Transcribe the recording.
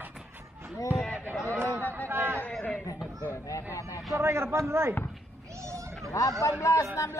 Rai ke depan, Rai. 18-16.